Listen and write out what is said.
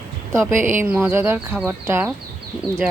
তবে এই মজাদার খাবারটা।